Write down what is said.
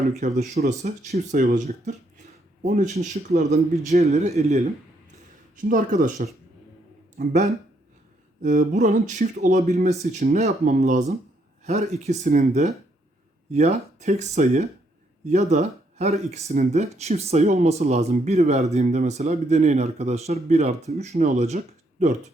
Halükarda şurası çift sayı olacaktır. Onun için şıklardan bir C'leri eleyelim. Şimdi arkadaşlar, ben buranın çift olabilmesi için ne yapmam lazım? Her ikisinin de ya tek sayı ya da her ikisinin de çift sayı olması lazım. 1 verdiğimde mesela bir deneyin arkadaşlar. 1 artı 3 ne olacak? 4.